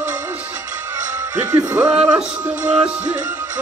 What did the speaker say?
Η κιθάρα στενάζει.